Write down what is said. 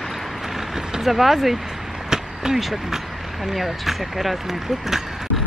За вазой. Ну, еще там по мелочи всякое разное купим.